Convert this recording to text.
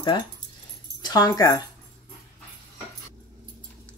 Tonka.